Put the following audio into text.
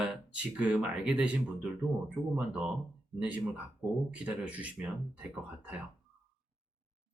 지금 알게 되신 분들도 조금만 더 인내심을 갖고 기다려 주시면 될 것 같아요.